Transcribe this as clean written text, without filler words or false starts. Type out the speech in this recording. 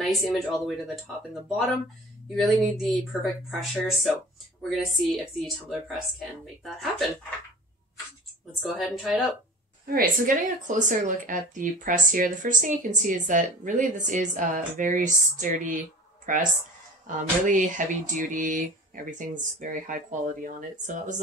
Nice image all the way to the top and the bottom. You really need the perfect pressure, so we're gonna see if the Tumblerpress can make that happen. Let's go ahead and try it out. All right, so getting a closer look at the press here, the first thing you can see is that really this is a very sturdy press, really heavy duty, everything's very high quality on it. So that was